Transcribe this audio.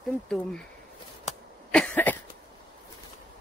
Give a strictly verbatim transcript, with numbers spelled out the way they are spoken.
ตุ่มๆ